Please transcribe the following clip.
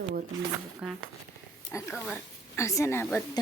જુઓ તમે લોકો, આ કવર હશે ને આ બધા.